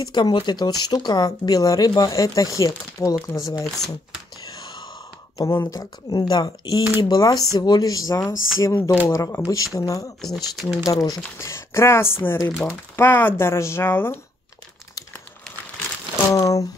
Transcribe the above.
Скидкам вот эта вот штука, белая рыба, это хек, полок называется. По-моему, так. Да. И была всего лишь за 7 долларов. Обычно она значительно дороже. Красная рыба подорожала.